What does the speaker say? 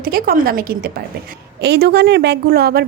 থেকে কম দামে কিনতে পারবেন। এই দোকানের ব্যাগগুলো আবার।